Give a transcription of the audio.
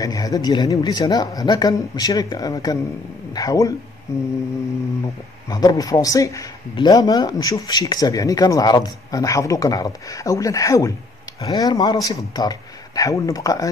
يعني هذا ديال هاني وليت أنا كان ماشي غير كنحاول نهضر بالفرنسي بلا ما نشوف شي كتاب، يعني كنعرض، أنا حافظو كنعرض، اولا نحاول غير مع راسي في الدار نحاول نبقى.